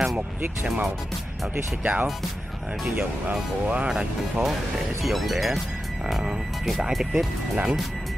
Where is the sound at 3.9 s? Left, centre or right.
Centre.